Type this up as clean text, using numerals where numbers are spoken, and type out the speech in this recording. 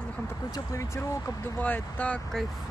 Такой теплый ветерок обдувает, так кайфово.